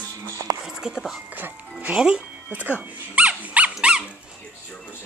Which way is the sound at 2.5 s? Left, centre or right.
Right.